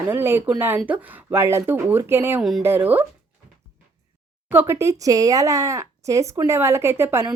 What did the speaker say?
పనులు లేకుండా అంటూ వాళ్ళంతూ ఊరికేనే ఉండరు. ఇంకొకటి చేసుకునే వాళ్ళకైతే పని.